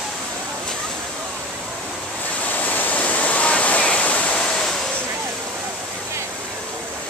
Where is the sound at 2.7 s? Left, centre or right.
Left.